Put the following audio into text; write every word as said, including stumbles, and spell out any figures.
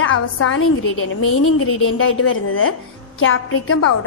അവസാന ingredient, main ingredient ആയിട്ട് വരുന്നത് ക്യാപ്രിക്കം പൗഡർ.